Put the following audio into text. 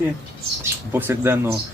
Повсякденного.